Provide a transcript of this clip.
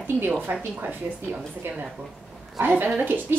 I think they were fighting quite fiercely on the second level. I have another cage.